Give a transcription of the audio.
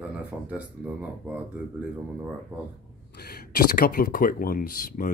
Don't know if I'm destined or not, but I do believe I'm on the right path. Just a couple of quick ones, Mo.